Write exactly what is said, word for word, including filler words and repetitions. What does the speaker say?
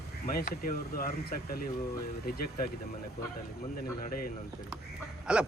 ಮಹೇಶ್ ಶೆಟ್ಟಿ ಅವರದ್ದು arms ಆ್ಯಕ್ಟಲ್ಲಿ reject ಆಗಿದೆ ಮೊನ್ನೆ ಕೋರ್ಟಲ್ಲಿ. ಮುಂದೆ ನಿಮ್ಮ ನಡೆ ಏನು ಅಂತೇಳಿ? ಅಲ್ಲ.